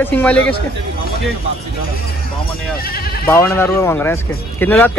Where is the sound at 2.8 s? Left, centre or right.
Left.